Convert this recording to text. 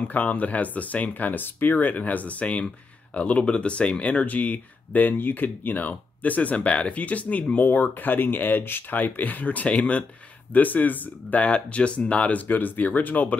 That has the same kind of spirit and has the same, a little bit of the same energy, then you could, you know, this isn't bad. If you just need more cutting edge type entertainment, this is that, just not as good as the original, but